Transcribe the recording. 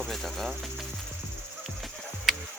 컵에다가.